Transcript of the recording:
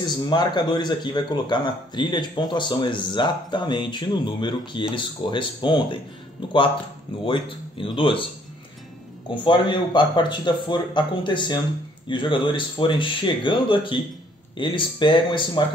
Esses marcadores aqui vai colocar na trilha de pontuação exatamente no número que eles correspondem, no 4, no 8 e no 12. Conforme a partida for acontecendo e os jogadores forem chegando aqui, eles pegam esse marcador.